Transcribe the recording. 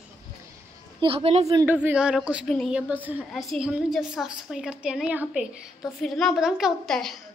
यहाँ पे ना विंडो वगैरह कुछ भी नहीं है, बस ऐसे ही हम ना जब साफ सफाई करते हैं ना यहाँ पे, तो फिर ना बताऊँ क्या होता है।